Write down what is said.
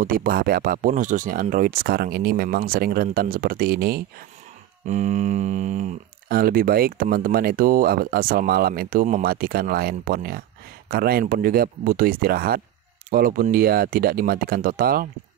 Tipe HP apapun, khususnya Android sekarang ini memang sering rentan seperti ini. Lebih baik teman-teman itu asal malam itu mematikanlah handphone ya, karena handphone juga butuh istirahat walaupun dia tidak dimatikan total.